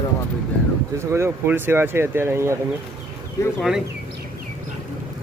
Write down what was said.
જોઈ શકો છો, ફૂલ સેવા છે અત્યારે અહીંયા તમે. કેવું પાણી?